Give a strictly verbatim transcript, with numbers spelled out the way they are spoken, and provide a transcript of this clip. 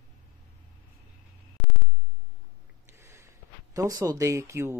Então soldei aqui o